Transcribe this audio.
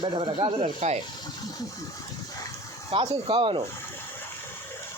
બેઠા બેઠા ગાજર જ ખાય, કાચું જ ખાવાનું.